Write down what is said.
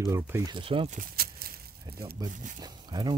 Little piece of something. I don't